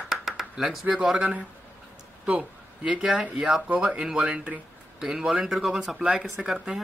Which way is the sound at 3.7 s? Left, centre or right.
Centre.